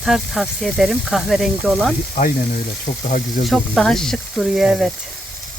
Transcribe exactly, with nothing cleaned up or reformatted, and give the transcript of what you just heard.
Tavsiye ederim, kahverengi olan. Aynen öyle. Çok daha güzel duruyor, Çok daha değil mi? şık duruyor, evet.